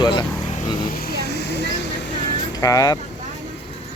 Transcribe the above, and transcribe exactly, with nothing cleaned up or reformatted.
วนนะอืม ครับ